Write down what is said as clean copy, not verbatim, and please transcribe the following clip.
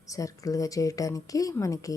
సర్కిల్గా చేయటానికి మనకి.